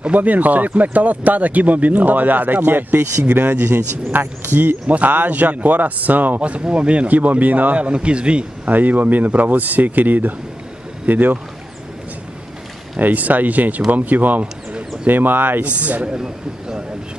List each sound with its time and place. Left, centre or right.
0.0 s speech: right
3.5 s speech: right
4.8 s speech: right
6.6 s speech: right
7.7 s a man's voice: right
8.6 s speech: right
13.0 s speech: right
15.6 s speech: right
16.2 s speech: centre